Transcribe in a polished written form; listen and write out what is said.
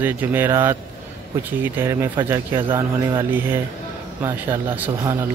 जुमेरात कुछ ही देर में फजर की अज़ान होने वाली है। माशाअल्लाह, सुभान अल्लाह।